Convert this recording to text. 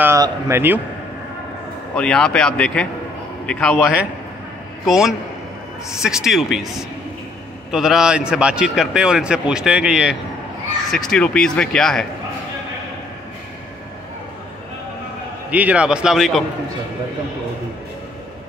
Menu, और यहाँ पे आप देखें लिखा हुआ है कोन 60 रुपीज़। तो ज़रा इनसे बातचीत करते हैं और इनसे पूछते हैं कि ये 60 रुपीज़ में क्या है। जी जनाब, अस्सलाम वालेकुम।